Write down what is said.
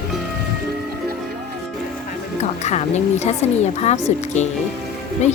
เกาะขามยังมีทัศนียภาพสุดเก๋ด้วย